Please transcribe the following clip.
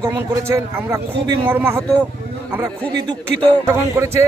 গমন করেছেন। আমরা খুবই মর্মাহত, আমরা খুবই দুঃখিত। গ্রহণ করেছে।